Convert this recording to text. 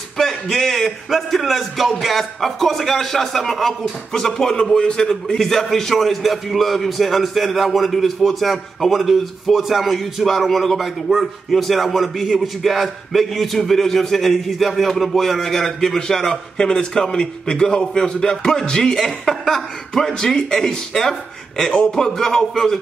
Respect, yeah. Let's get it, let's go, guys. Of course, I gotta shout out my uncle for supporting the boy. You know what I'm saying? He's definitely showing his nephew love, you know what I'm saying? Understanding that I want to do this full time. I want to do this full time on YouTube. I don't want to go back to work. You know what I'm saying? I want to be here with you guys, making YouTube videos, you know what I'm saying? And he's definitely helping the boy out, and I gotta give him a shout out, him and his company, the Good Hope Films. So definitely put GHF and or put Good Hope Films.